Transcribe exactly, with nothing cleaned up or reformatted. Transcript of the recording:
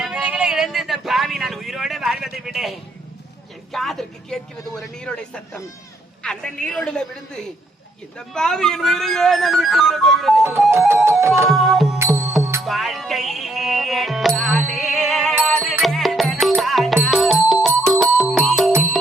பிள்ளைகளை இழந்து இந்த பாவி நான் உயிரோடு வாழ்வதை விட என் காதிற்கு கேட்கிறது ஒரு நீரோடை சத்தம். அந்த நீரோடையில விழுந்து இந்த பாவி என் உயிரையே நான் விட்டு விட போகிறது. வாழ்க்கை என்றாலே அது வேதனைதானா? நீ.